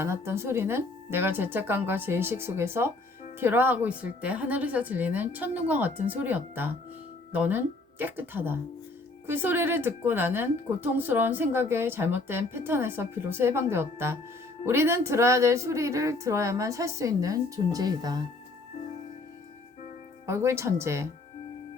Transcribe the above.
않았던 소리는 내가 죄책감과 죄의식 속에서 괴로워하고 있을 때 하늘에서 들리는 천둥과 같은 소리였다. 너는 깨끗하다. 그 소리를 듣고 나는 고통스러운 생각의 잘못된 패턴에서 비로소 해방되었다. 우리는 들어야 될 소리를 들어야만 살 수 있는 존재이다. 얼굴 천재.